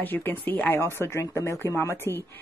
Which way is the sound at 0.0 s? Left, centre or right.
Left.